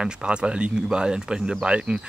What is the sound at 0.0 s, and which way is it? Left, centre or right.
Speech, centre.